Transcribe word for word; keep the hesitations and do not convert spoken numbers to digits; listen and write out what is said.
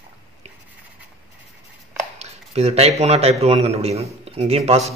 இப்போ இது டைப் ஒன்னா டைப் டூ ஒன்னு கண்டுபிடிக்கணும். இங்கேயும் பாசிட்டிவ்.